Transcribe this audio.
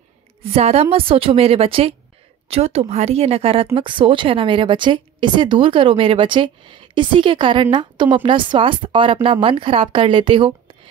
ज़्यादा मत सोचो मेरे बच्चे, जो तुम्हारी ये नकारात्मक सोच है ना मेरे बच्चे, इसे दूर करो मेरे बच्चे। इसी के कारण ना तुम अपना स्वास्थ्य और अपना मन खराब कर लेते हो।